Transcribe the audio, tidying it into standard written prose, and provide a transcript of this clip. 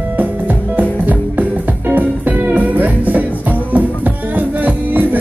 When she's home, my baby.